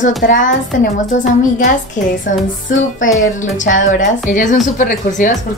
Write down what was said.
Nosotras tenemos dos amigas que son súper luchadoras. Ellas son súper recursivas porque